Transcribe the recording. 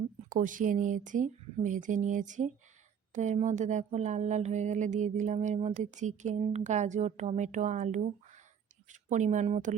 কষিয়ে নিয়েছি, ভেজে নিয়েছি। তো এর মধ্যে দেখো লাল লাল হয়ে গেলে দিয়ে দিলাম এর মধ্যে চিকেন, গাজর, টমেটো, আলু, পরিমাণ মতো।